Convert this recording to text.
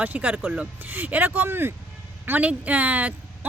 অস্বীকার করলো। এরকম অনেক।